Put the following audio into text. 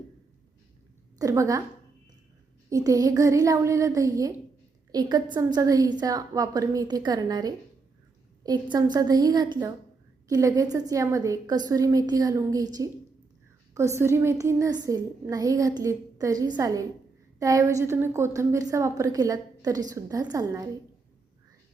तर बघा, इथे हे घरी लावलेलं दही आहे. एकच चमचा दहीचा वापर मी इथे करणार आहे. एक चमचा दही घातलं की लगेचच यामध्ये कसुरी मेथी घालून घ्यायची. कसुरी मेथी नसेल, नाही घातली तरी चालेल, त्याऐवजी तुम्ही कोथिंबीरचा वापर केला तरीसुद्धा चालणार आहे.